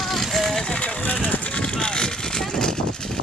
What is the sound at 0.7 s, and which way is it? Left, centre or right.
Vehicle, left.